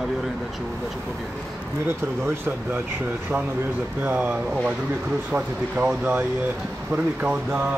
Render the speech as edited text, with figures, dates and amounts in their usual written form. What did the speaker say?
Vjerujem da ću pobijediti. Vjerujete li doista da će članovi SDP-a ovaj drugi krug shvatiti kao da je prvi, kao da